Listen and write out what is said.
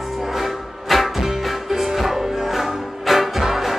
It's cold now.